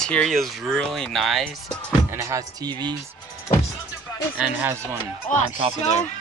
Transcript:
Interior is really nice, and it has TVs and has one on top of there.